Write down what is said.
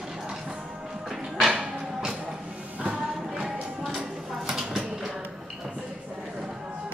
There is one that's across from the Civic Center.